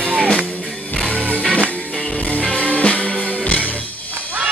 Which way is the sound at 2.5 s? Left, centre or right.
Left.